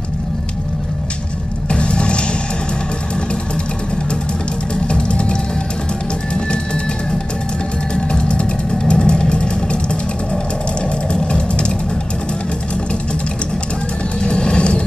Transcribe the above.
(no speech)